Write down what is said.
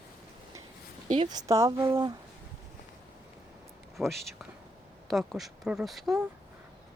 І вставила горщик. Також проросло.